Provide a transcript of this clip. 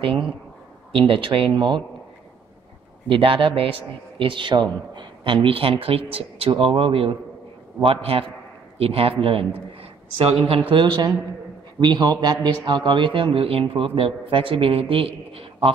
In the train mode, the database is shown, and we can click to overview what it have learned. So in conclusion, we hope that this algorithm will improve the flexibility of